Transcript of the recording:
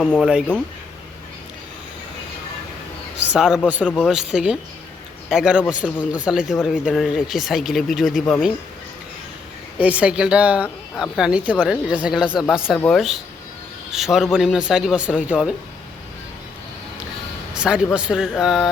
আসসালামু আলাইকুম। 4 বছর বয়স থেকে 11 বছর পর্যন্ত চালাইতে পারবে এই ধরনের একটি সাইকেলের ভিডিও দিব আমি। এই সাইকেলটা আপনারা নিতে পারেন। এটা সাইকেলটা বাচ্চার বয়স সর্বনিম্ন 4 বছর হইতে হবে। 4 বছরের।